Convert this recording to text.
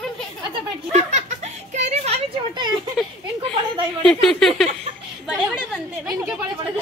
अच्छा बैठ गया। कह रही भाभी छोटे हैं, इनको बड़े दही बड़े बड़े बड़े बनते हैं ना, इनके बड़े बड़े।